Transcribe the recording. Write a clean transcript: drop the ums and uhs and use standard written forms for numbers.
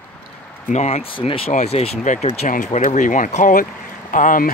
Nonce, initialization vector challenge, whatever you want to call it.